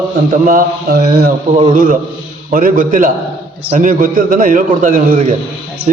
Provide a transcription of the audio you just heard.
ನಮ್ಮ ತಮ್ಮ, ಹುಡುಗರು, ಅವ್ರಿಗೆ ಗೊತ್ತಿಲ್ಲ. ನಮಗೆ ಗೊತ್ತಿರೋದನ್ನ ಹೇಳ್ಕೊಡ್ತಾ ಇದೀನಿ ಹುಡುಗರಿಗೆ.